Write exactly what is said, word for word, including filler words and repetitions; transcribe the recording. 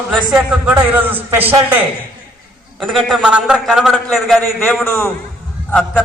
బ్లెస్సీ అక్కకు కూడా ఈరోజు స్పెషల్ డే. ఎందుకంటే మనందరికి కనబడట్లేదు కానీ దేవుడు అక్క.